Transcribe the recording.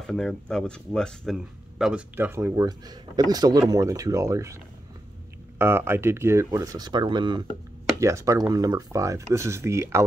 In there, that was less than, that was definitely worth at least a little more than $2. I did get, what is this, Spider-Woman? Yeah, Spider-Woman number 5. This is the